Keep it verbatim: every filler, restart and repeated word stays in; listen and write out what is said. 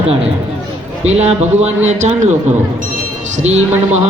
પેલા ભગવાનને ચાંદલો કરો. શ્રીમન મહા.